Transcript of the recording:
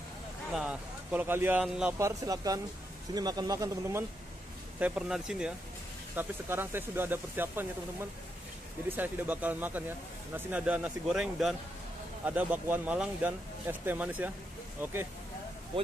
Nah, kalau kalian lapar silakan sini makan-makan teman-teman. Saya pernah di sini ya. Tapi sekarang saya sudah ada persiapan ya teman-teman. Jadi saya tidak bakalan makan ya. Nah, sini ada nasi goreng dan ada bakwan Malang dan es teh manis ya. Oke.